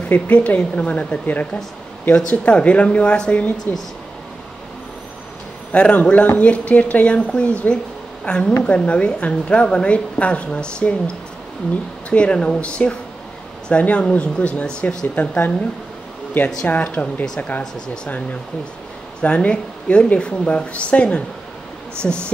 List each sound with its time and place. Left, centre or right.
0.0 s a woman's voice: left
3.7 s speech: left
5.7 s a woman's voice: left
8.3 s a woman's voice: centre
12.1 s a woman's voice: left
16.6 s speech: left
19.2 s a woman's voice: left